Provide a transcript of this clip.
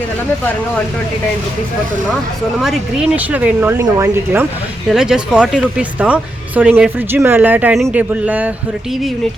இதெல்லாமே பாருங்கள், 129 ருபீஸ் மட்டும்தான். ஸோ இந்த மாதிரி க்ரீனிஷில் வேணும்னாலும் நீங்கள் வாங்கிக்கலாம். இதெல்லாம் ஜஸ்ட் 40 ருபீஸ் தான். ஸோ நீங்கள் ஃப்ரிட்ஜு மேலே, டைனிங் டேபிளில், ஒரு டிவி யூனிட்.